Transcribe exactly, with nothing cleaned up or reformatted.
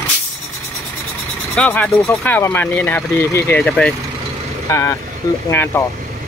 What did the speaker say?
ก็พาดูคร่าวๆประมาณนี้นะครับพอดีพี่เคจะไป อ่างานต่อ